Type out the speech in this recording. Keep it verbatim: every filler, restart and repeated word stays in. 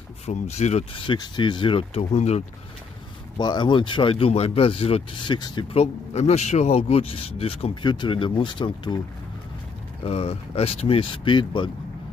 From zero to sixty, zero to hundred. But I want to try to do my best, zero to sixty. Prob I'm not sure how good is this computer in the Mustang to uh, estimate speed, but.